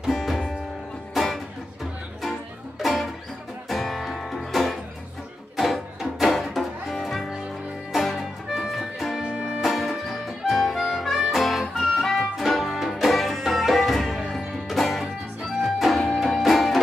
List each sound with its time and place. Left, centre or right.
0.1 s music: centre
2.8 s music: centre
9.2 s music: centre
9.6 s music: centre